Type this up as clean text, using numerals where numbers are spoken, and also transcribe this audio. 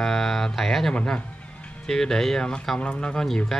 thẻ cho mình ha, chứ để mất công lắm, nó có nhiều cái.